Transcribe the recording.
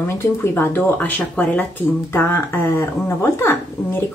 Momento in cui vado a sciacquare la tinta, una volta mi ricordo